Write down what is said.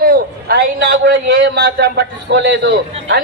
అయినా కూడా ఏ మాత్రం పట్టించుకోలేదు.